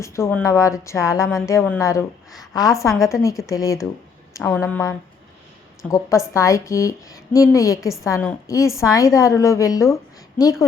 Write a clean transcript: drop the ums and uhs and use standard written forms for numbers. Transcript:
చూస్తూ ఉన్నవారు చాలామందే ఉన్నారు. ఆ సంగతి నీకు తెలియదు. అవునమ్మా, గొప్ప స్థాయికి నిన్ను ఎక్కిస్తాను. ఈ సాయిదారిలో వెళ్ళు, నీకు.